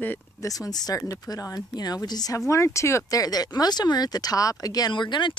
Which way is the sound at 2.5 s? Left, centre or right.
Left.